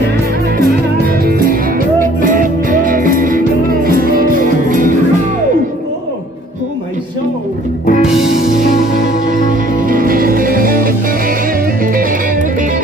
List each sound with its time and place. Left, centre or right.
0.7 s music: right
9.3 s music: right